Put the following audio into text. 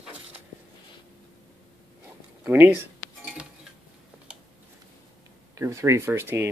Goonies. Group 3, first team.